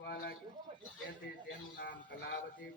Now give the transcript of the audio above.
લાગ્યું. તેથી તેનું નામ કલાવતી.